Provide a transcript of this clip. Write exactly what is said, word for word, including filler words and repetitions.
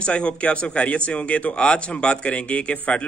I hope कि आप सब खैरियत से होंगे। तो आज हम बात करेंगे कि फेडरल।